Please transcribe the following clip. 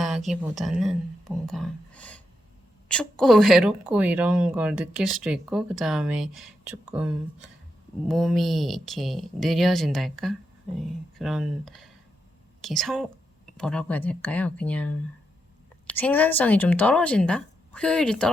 기보다는 뭔가 춥고 외롭고 이런 걸 느낄 수도 있고, 그 다음에 조금 몸이 이렇게 느려진달까? 네, 그런 이렇게 뭐라고 해야 될까요? 그냥 생산성이 좀 떨어진다? 효율이